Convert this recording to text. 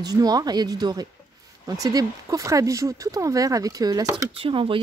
Du noir et il y a du doré. Donc c'est des coffrets à bijoux tout en verre avec la structure, hein, vous voyez.